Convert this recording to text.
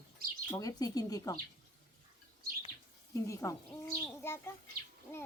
บอก FC กินกี่กล่อง กินกี่กล่อง แล้วก็